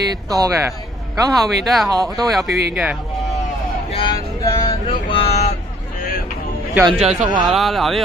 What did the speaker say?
多嘅。咁後面都有表演嘅。人像速畫，人像速畫啦，嗱呢。